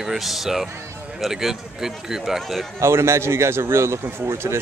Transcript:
So got a good group back there. I would imagine you guys are really looking forward to this.